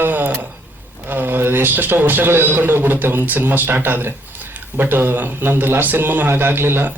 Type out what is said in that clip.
ಎಷ್ಟೆಷ್ಟೋ ವರ್ಷಗಳು ಎಳ್ಕೊಂಡು ಹೋಗ್ಬಿಡುತ್ತೆ ಒಂದು ಸಿನಿಮಾ ಸ್ಟಾರ್ಟ್ ಆದರೆ. ಬಟ್ ನಂದು ಲಾಸ್ಟ್ ಸಿನಿಮಾನು ಹಾಗಾಗಲಿಲ್ಲ.